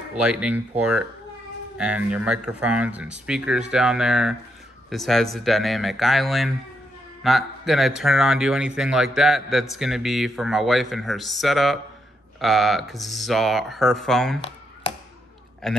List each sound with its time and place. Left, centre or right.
0.1 s a man's voice: centre
15.6 s a man's voice: centre